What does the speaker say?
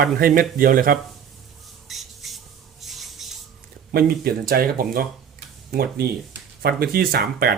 ฟันให้เม็ดเดียวเลยครับ ไม่มีเปลี่ยนใจครับผมเนาะ งวดนี้ฟันไปที่ 38